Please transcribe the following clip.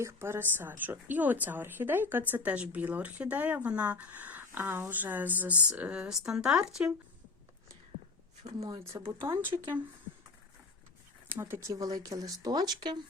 Їх пересаджу. І оця орхідейка, це теж біла орхідея, вона вже з стандартів. Формуються бутончики. Отакі великі листочки.